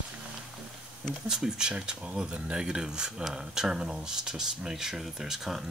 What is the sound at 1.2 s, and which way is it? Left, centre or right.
Speech, centre.